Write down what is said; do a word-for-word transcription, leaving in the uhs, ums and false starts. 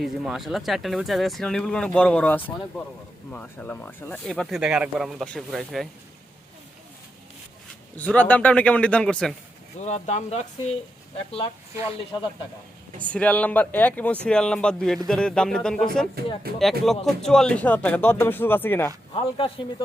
জি জি মাশাআল্লাহ, চারটা নিবল চার জায়গায় সিরিয়াল নিবল অনেক বড় বড় আছে। অনেক বড় বড়। মাশাআল্লাহ মাশাআল্লাহ। এবার থেকে দেখা আরেকবার আমরা দর্শক ঘুরাই ফিরাই। জোড়ার দামটা আপনি কেমন নির্ধারণ করছেন? জোড়ার দাম রাখছি এক লাখ চুয়াল্লিশ হাজার টাকা। সিরিয়াল নাম্বার এক এবং সিরিয়াল নাম্বার দুই, এটার দাম নির্ধারণ করছেন এক লক্ষ চুয়াল্লিশ হাজার টাকা। দর দামের সুযোগ আছে কিনা? হালকা সীমিত।